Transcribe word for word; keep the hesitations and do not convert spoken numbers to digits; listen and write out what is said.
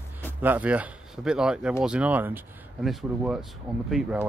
Latvia. It's a bit like there was in Ireland, and this would have worked on the Peak Railway.